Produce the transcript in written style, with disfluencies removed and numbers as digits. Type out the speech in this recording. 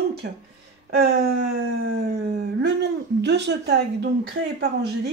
Donc, le nom de ce tag, donc créé par Angélique,